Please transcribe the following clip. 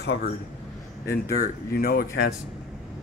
Covered in dirt. You know a cat's.